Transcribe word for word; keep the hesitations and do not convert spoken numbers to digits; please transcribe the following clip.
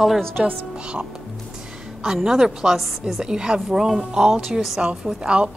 Colors just pop. Another plus is that you have Rome all to yourself without